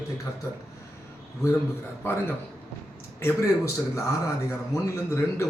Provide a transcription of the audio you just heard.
கர்த்தர் விரும்புகிறார். பாருங்க, எபிரேயர் புஸ்தகத்தில் 6ஆம் அதிகாரம் 1-2.